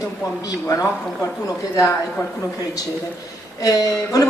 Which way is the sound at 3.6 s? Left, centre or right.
Left.